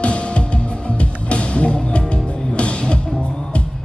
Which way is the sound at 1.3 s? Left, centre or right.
Left.